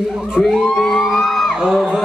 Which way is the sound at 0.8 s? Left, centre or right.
Centre.